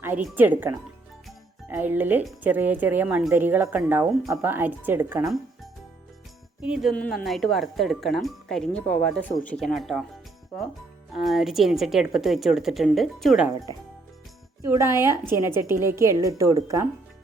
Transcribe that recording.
അരിച്ചെടുക്കണം. എള്ളിൽ ചെറിയ ചെറിയ മൺതരികളൊക്കെ ഉണ്ടാവും, അപ്പോൾ അരിച്ചെടുക്കണം. ഇനി ഇതൊന്ന് നന്നായിട്ട് വറുത്തെടുക്കണം, കരിഞ്ഞു പോവാതെ സൂക്ഷിക്കണം കേട്ടോ. അപ്പോൾ ഒരു ചീനച്ചട്ടി അടുപ്പത്ത് വെച്ച് കൊടുത്തിട്ടുണ്ട്, ചൂടാവട്ടെ. ചൂടായ ചീനച്ചട്ടിയിലേക്ക് എള്ളിട്ട് കൊടുക്കാം.